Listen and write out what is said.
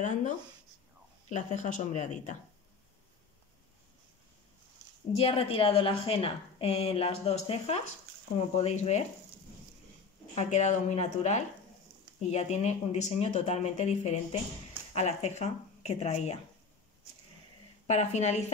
Quedando la ceja sombreadita. Ya he retirado la henna en las dos cejas, como podéis ver, ha quedado muy natural y ya tiene un diseño totalmente diferente a la ceja que traía. Para finalizar,